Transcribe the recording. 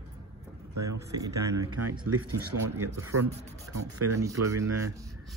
They are fitted down okay. It's lifting slightly at the front, can't feel any glue in there.